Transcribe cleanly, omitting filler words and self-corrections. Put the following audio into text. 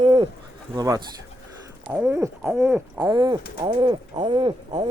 Zobaczcie.